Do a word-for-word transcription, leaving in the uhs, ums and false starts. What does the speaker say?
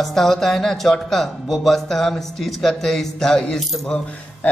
बस्ता होता है ना चौट का, वो बस्ता हम स्टिच करते हैं इस इस।